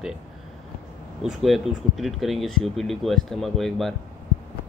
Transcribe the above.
हैं, उसको है तो उसको ट्रीट करेंगे सीओपीडी को, अस्थमा को एक बार।